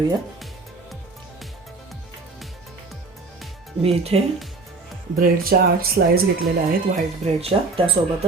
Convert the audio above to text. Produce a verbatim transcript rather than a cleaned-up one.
मी इथे ब्रेडच्या आठ स्लाइस घेतलेल्या आहेत व्हाईट ब्रेडच्या, त्यासोबतच.